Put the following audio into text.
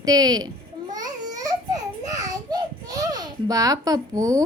ಬಾ ಪಪ್ಪು.